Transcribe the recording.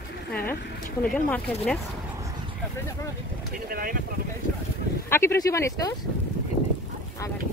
تيكونوا ديال الماركة البنات. ¿A qué precio van estos? Ah, vale.